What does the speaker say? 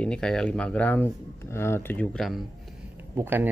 Ini kayak 5 gram, 7 gram. Bukannya.